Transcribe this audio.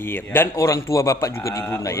Dan orang tua Bapak juga di Brunei.